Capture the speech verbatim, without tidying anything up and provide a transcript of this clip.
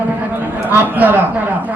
আপনারা।